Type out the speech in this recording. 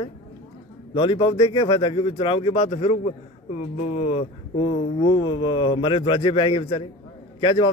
Lollipop दे के फायदा, क्योंकि चुनाव के बाद तो फिर वो हमारे दरवाजे पे आएंगे बेचारे, क्या जवाब।